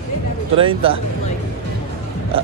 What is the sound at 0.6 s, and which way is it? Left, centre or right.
Speech, centre.